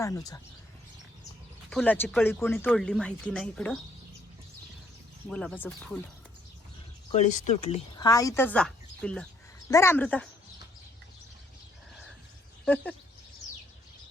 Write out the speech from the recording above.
रानूचा. फुलाची कळी कोणी तोडली माहिती नाही. इकडं गुलाबाचं फुल कळीच तुटली. हा, इथं जा पिल्ल. धर अमृता.